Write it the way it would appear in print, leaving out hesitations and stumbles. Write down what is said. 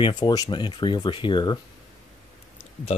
Reinforcement entry over here.